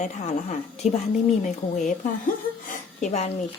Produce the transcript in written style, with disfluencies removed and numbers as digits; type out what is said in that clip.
ได้ทานแล้วค่ะ ที่บ้านไม่มีไมโครเวฟค่ะ ที่บ้านมี